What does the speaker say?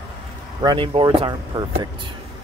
Running boards aren't perfect.